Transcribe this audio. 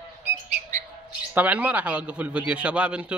طبعا ما راح اوقف الفيديو شباب، أنتم.